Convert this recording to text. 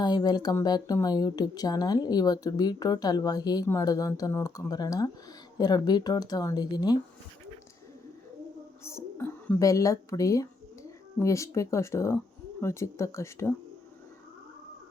Hi, welcome back to my YouTube channel. ಇವತ್ತು beetroot halwa ಹೇಗೆ ಮಾಡೋದು ಅಂತ ನೋಡ್ಕೊಂಬರೋಣ. 2 ಬೀಟ್ರೋಟ್ ತೊಗೊಂಡಿದ್ದೀನಿ. ಬೆಲ್ಲದ ಪುಡಿ ಎಷ್ಟು ಬೇಕೋ ಅಷ್ಟು, ರುಚಿಗೆ ತಕ್ಕಷ್ಟು.